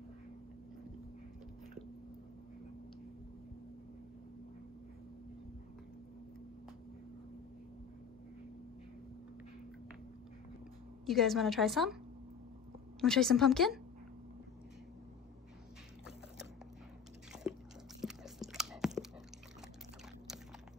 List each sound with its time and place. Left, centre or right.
11.1 s a woman's voice: centre
13.0 s a woman's voice: centre
18.0 s a sound: centre